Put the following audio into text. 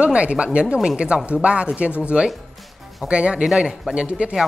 Bước này thì bạn nhấn cho mình cái dòng thứ ba từ trên xuống dưới. Ok nhá, đến đây này, bạn nhấn chữ tiếp theo.